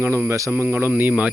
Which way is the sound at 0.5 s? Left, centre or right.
Right.